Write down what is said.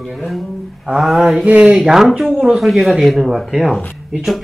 아, 이게 양쪽으로 설계가 되어 있는 것 같아요. 이쪽.